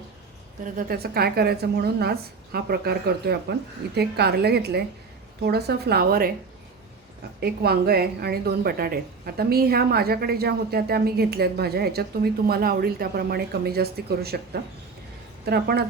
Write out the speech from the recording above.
तर आता त्याचं काय करायचं म्हणून आज हा प्रकार करतो आहे आपण. इथे एक कारलं घेतलं आहे, थोडंसं फ्लावर आहे, एक वांगं आहे आणि 2 बटाटे आहेत. आता मी ह्या माझ्याकडे ज्या होत्या त्या मी घेतल्यात भाज्या. ह्याच्यात तुम्ही तुम्हाला आवडेल त्याप्रमाणे कमी जास्ती करू शकता. तर आपण